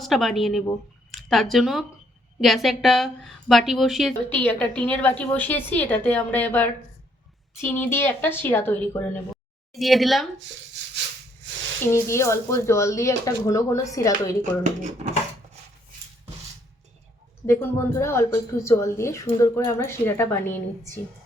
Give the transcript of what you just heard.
সসটা বানিয়ে নেব। তার জন্য গ্যাসে একটা বাটি বসিয়ে, একটা টিনের বাটি বসিয়েছি। এটাতে আমরা এবার চিনি দিয়ে একটা শিরা তৈরি করে নেব। দিয়ে দিলাম চিনি দিয়ে অল্প জল দিয়ে একটা ঘন ঘন শিরা তৈরি করে নেব। দেখুন বন্ধুরা, অল্প একটু জল দিয়ে সুন্দর করে আমরা শিরাটা বানিয়ে নিচ্ছি।